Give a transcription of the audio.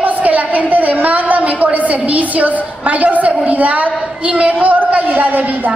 Que la gente demanda mejores servicios, mayor seguridad y mejor calidad de vida.